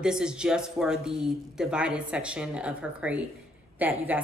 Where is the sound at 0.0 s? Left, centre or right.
Centre.